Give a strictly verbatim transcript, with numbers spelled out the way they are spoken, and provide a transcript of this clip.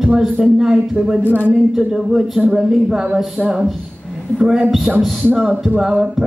Was the night we would run into the woods and relieve ourselves, grab some snow to our.